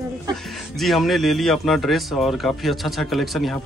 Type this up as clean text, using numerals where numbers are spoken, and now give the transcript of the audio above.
जी हमने ले लिया अपना ड्रेस और काफ़ी अच्छा अच्छा कलेक्शन यहाँ।